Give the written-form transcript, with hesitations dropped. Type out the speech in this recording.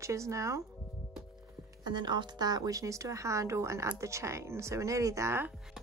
Now. And then after that we just need to do a handle and add the chain. So we're nearly there.